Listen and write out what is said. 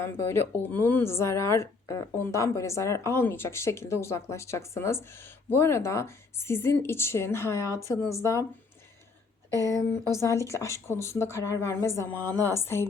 Böyle ondan böyle zarar almayacak şekilde uzaklaşacaksınız. Bu arada sizin için hayatınızda özellikle aşk konusunda karar verme zamanı, sevgi.